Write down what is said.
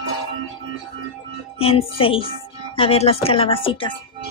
En 6. A ver las calabacitas.